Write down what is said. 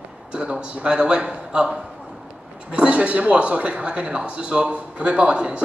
这个东西。By the way，每次学期末的时候，可以赶快跟你老师说，可不可以帮我填一下。